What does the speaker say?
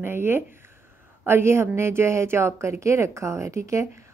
है ये, और ये हमने जो है चॉप करके रखा हुआ है, ठीक है।